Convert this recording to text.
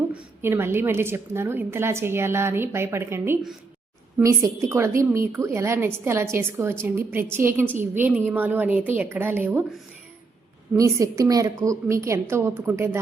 నేను మళ్ళీ మళ్ళీ చెప్తున్నాను, ఇంతలా చేయాలా అని భయపడకండి. మీ శక్తి కొలది మీకు ఎలా నచ్చితే అలా చేసుకోవచ్చండి. ప్రత్యేకించి ఇవే నియమాలు అని అయితే ఎక్కడా లేవు. మీ శక్తి మేరకు మీకు ఎంత ఓపికంటే.